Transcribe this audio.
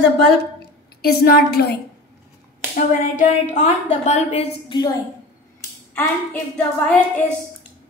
The bulb is not glowing. Now when I turn it on, the bulb is glowing. And if the wire is